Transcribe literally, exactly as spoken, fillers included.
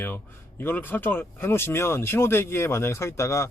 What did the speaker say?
이거를 설정을 해 놓으시면 신호대기에 만약에 서 있다가.